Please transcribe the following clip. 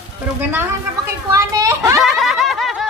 Pero ganahan ka pa kay Kuane.